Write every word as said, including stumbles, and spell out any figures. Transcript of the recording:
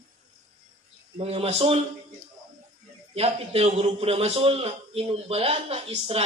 Mga mason, yapit na grupo na mason, inumbalan na Israel.